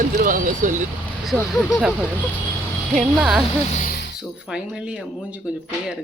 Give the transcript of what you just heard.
வந்துருவாங்க சொல்லு. ஸோ அதுதான் என்ன. ஸோ ஃபைனலி என் மூஞ்சி கொஞ்சம் பேய.